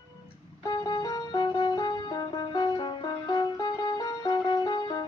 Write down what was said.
(no speech)